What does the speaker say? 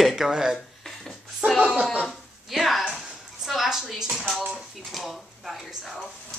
Okay, go ahead. So, yeah. So Ashley, you should tell people about yourself.